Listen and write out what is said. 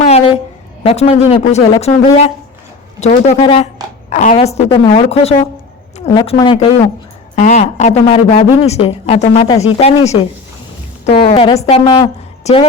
આવે, લક્ષ્મણજીને પૂછે, લક્ષ્મણ ભૈયા, જોવ તો ખરા, આ વસ્તુ તમે ઓળખો છો? લક્ષ્મણે કહ્યું, હા, આ તો મારી ભાભીની છે, આ તો માતા સીતાની છે. તો રસ્તામાં જે